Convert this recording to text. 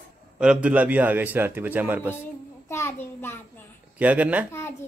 और अब्दुल्ला भी आ गया, शरारती बच्चा हमारे पास। क्या करना है?